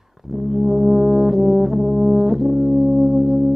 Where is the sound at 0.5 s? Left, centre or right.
Centre.